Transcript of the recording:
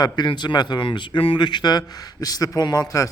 Birinci mərtəbəmiz ümumilikdə istipolla.